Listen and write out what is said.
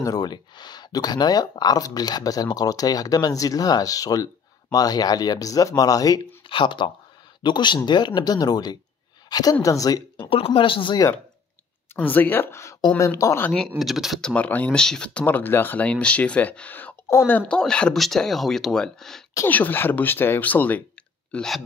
نرولي. دوك هنايا عرفت بلي الحبة تاع المقروط تاعي هكذا ما نزيد لهاش، شغل ما راهي عالية بزاف ما راهي حابطه. دوك واش ندير؟ نبدا نرولي حتى نبدا نزير. نقول لكم علاش نزير، نزير au même temps راني نجبد في التمر، راني نمشي في التمر لداخل، راني نمشي فيه au même temps الحربوش تاعي هو يطوال. كي نشوف الحربوش تاعي وصل لي الحبة.